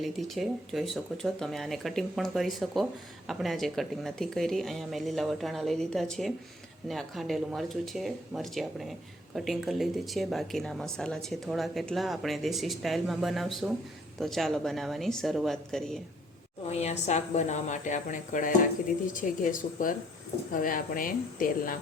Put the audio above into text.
લીધી છે, જોઈ શકો છો તમે. આને કટિંગ પણ કરી શકો. આપણે આજે કટિંગ નથી કરી. અહીંયા મેં લીલા વટાણા લઈ લીધા છે અને આ ખાંડેલું મરચું છે. મરચી આપણે કટિંગ કરી લીધી છે. બાકીના મસાલા છે થોડા કેટલા, આપણે દેશી સ્ટાઇલમાં બનાવશું. તો ચાલો બનાવવાની શરૂઆત કરીએ. તો અહીંયા શાક બનાવવા માટે આપણે કઢાઈ રાખી દીધી છે ગેસ ઉપર. હવે આપણે તેલ નાખ.